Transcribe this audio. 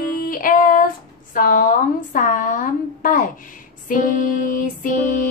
F 2 3 ไป C C.